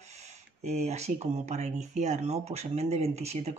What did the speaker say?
Así como para iniciar, ¿no? Pues en vende 27.